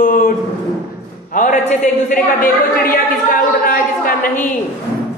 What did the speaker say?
और अच्छे से एक दूसरे का देखो, चिड़िया किसका उड़ रहा है किसका नहीं।